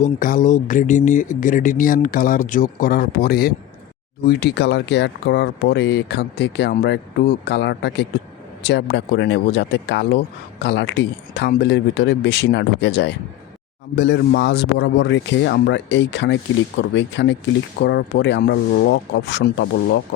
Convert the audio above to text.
এবং কালো গ্রেডিনিয়ান কালার যোগ করার পরে দুইটি কালারকে অ্যাড করার পরে এখান থেকে আমরা একটু কালারটাকে একটু চ্যাপটা করে নেব, যাতে কালো কালারটি থাম্বনেলের ভিতরে বেশি না ঢুকে যায়। থাম্বনেলের মাঝ বরাবর রেখে আমরা এইখানে ক্লিক করব। এইখানে ক্লিক করার পরে আমরা লক অপশন পাবো। লক।